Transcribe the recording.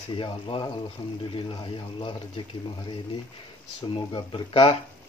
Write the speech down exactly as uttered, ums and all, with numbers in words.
Ya Allah, alhamdulillah ya Allah, rezekimu hari ini semoga berkah.